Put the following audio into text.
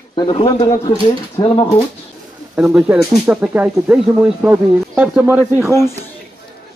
Met een glunderend gezicht, helemaal goed. En omdat jij naartoe staat te kijken, deze moet je eens proberen. Op de markt in Goes.